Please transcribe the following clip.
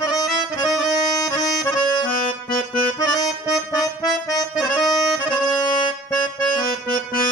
(no speech)